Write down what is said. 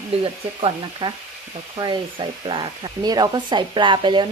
เดือดเสียก่อนนะคะแล้วค่อยใส่ปลาค่ะนี้เราก็ใส่ปลาไปแล้ว